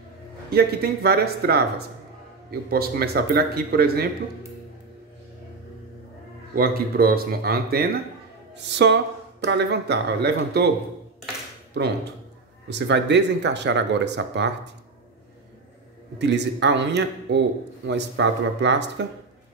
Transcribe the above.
E aqui tem várias travas. Eu posso começar por aqui, por exemplo, ou aqui próximo à antena, só para levantar. Levantou? Pronto. Você vai desencaixar agora essa parte. Utilize a unha ou uma espátula plástica.